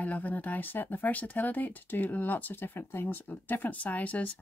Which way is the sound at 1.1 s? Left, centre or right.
Left.